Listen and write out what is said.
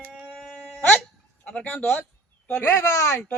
এই, আবার কান দোষ তোর। এ ভাই। তোর।